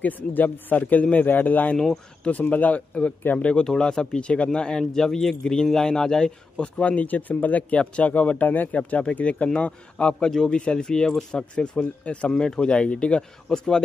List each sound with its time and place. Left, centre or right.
0.0 s speech: left
3.6 s speech: centre